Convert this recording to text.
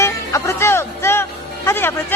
앞으로 쭉, 쭉. 하진이 앞으로 쭉.